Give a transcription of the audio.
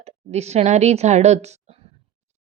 दिसणारी झाडंच.